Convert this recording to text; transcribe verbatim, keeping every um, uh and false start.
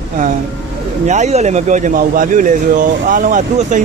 အမ်အများကြီးတော့လည်းမပြောချင်ပါဘူး။ဘာဖြစ်လဲဆိုတော့အားလုံးကသူ့အစိမ်း။